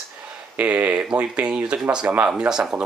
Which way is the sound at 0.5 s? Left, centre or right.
Right.